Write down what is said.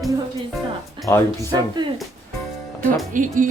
이거 비싸. 아, 이거 비싼. 샤프. 이.